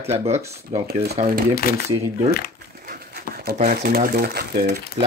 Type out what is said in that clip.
La box, donc c'est quand même bien pour une série 2. Comparativement à d'autres.